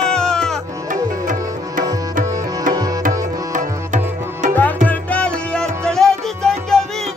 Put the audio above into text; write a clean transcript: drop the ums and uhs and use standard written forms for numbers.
ډاکټر ټالي هر سړی دې څنګه وي.